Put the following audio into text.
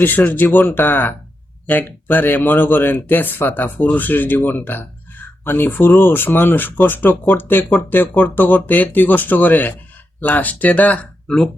পুরুষের জীবনটা একবারে মনে করেন তেজপাতা। পুরুষের জীবনটা মানে পুরুষ মানুষ কষ্ট করতে করতে করতে করতে তুই কষ্ট করে লাস্টে দা লোক।